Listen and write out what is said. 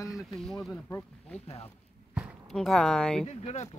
Anything more than a broken pull tab. Okay. We did good at the